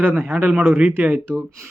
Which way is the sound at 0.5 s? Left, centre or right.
Right.